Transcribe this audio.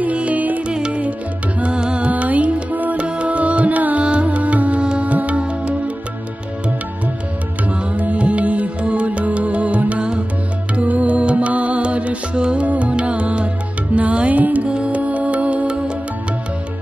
ঠাঁই হলো না, ঠাঁই হলো না তোমার সোনার নাই গো।